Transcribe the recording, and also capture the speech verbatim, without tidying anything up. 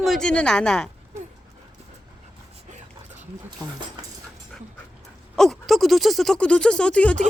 물지는 않아. 어, 어 덕구 놓쳤어. 덕구 놓쳤어. 어떻게 어떻게.